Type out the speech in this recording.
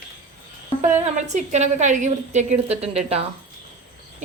അപ്പോൾ നമ്മൾ ചിക്കനൊക്കെ കഴുകി വൃത്തിയാക്കി എടുത്തിട്ടുണ്ട് കേട്ടോ.